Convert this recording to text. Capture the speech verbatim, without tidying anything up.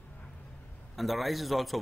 And the rice is also